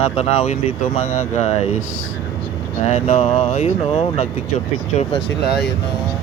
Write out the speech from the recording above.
Tanawin dito, mga guys. Ano, nagpicture picture pa sila.